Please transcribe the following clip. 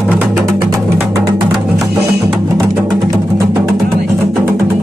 (no speech)